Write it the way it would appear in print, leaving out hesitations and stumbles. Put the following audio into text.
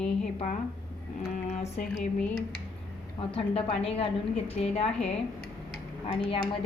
हे पहा, असं हे मी थंड पाणी घालून घेतलेलं आहे आणि यामध्ये.